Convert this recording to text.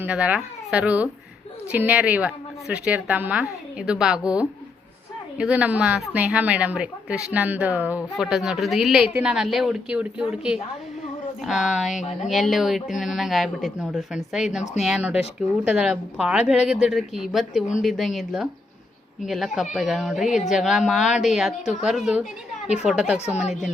ಹೆಂಗದಾಳ ಸರು ಚಿನ್ನ್ಯಾರಿ ಇವ ಸೃಷ್ಟಿಯರ್ ತಮ್ಮ. ಇದು ಬಾಗು. ಇದು ನಮ್ಮ ಸ್ನೇಹ ಮೇಡಮ್ ರೀ. ಕೃಷ್ಣಂದು ಫೋಟೋಸ್ ನೋಡ್ರಿ, ಇದು ಇಲ್ಲೇ ಐತಿ. ನಾನು ಅಲ್ಲೇ ಹುಡುಕಿ ಹುಡುಕಿ ಹುಡುಕಿ ಎಲ್ಲೇ ಇಟ್ಟಿನಿ, ನಂಗೆ ಆಗ್ಬಿಟ್ಟೈತಿ ನೋಡ್ರಿ ಫ್ರೆಂಡ್ಸ. ಇದು ನಮ್ಮ ಸ್ನೇಹ ನೋಡ್ರಿ, ಎಷ್ಟು ಕ್ಯೂಟ್ ಅದಾಳ. ಭಾಳ ಬೆಳಗಿದ್ದಳ್ರಿ ಆಕಿ, ಇವತ್ತಿ ಉಂಡಿದ್ದಂಗೆ ಇದ್ಲು. ಹಿಂಗೆಲ್ಲ ಕಪ್ಪಾಗ್ಯಾಳ ನೋಡ್ರಿ. ಇದು ಜಗಳ ಮಾಡಿ ಹತ್ತು ಕರೆದು ಈ ಫೋಟೋ ತೆಗ್ಸ್ಕೊಂಬಂದಿದ್ದೀನಿ.